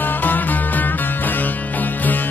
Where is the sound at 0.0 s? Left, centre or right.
Left.